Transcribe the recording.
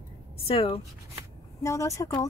So, no, those have gold.